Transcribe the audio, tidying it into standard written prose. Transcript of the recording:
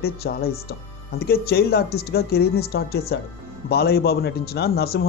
చాలా ఇష్టం. అందుకే చైల్డ్ ఆర్టిస్ట్గా కెరీర్ని స్టార్ట్ చేశాడు. బాలయ్య బాబు నటించిన నరసింహ.